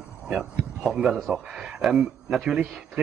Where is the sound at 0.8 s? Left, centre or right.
Centre.